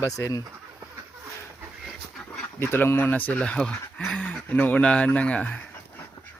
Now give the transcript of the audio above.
Basin. Dito lang muna sila. Inuunahan na nga.